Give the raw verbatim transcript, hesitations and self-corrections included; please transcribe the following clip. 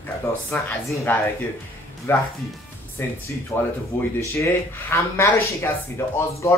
داستان از این قراره که وقتی سنتری تو حالت void شه همه رو شکست می‌ده. آزگارد.